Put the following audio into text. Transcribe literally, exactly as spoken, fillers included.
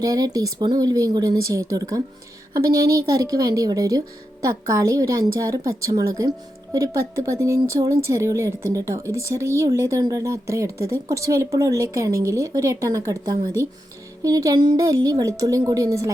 അര ടീസ്പൂൺ ഉലുവയും കൂടി ഒന്ന് ചേർത്ത് കൊടുക്കാം. അപ്പോൾ ഞാൻ ഈ കറിക്ക് വേണ്ടി ഇവിടെ ഒരു തക്കാളി, ഒരു അഞ്ചാറ് പച്ചമുളക്, ഒരു പത്ത് പതിനഞ്ചോളം ചെറിയ ഉള്ളി എടുത്തിട്ടുണ്ട് കേട്ടോ. ഇത് ചെറിയ ഉള്ളി കൊണ്ടാണ് അത്രയും എടുത്തത്. കുറച്ച് വലിപ്പമുള്ള ഉള്ളിയൊക്കെ ആണെങ്കിൽ ഒരു എട്ടെണ്ണമൊക്കെ എടുത്താൽ മതി. ഇനി രണ്ട് അല്ലി വെളുത്തുള്ളിയും കൂടി ഒന്ന് സ്ലൈ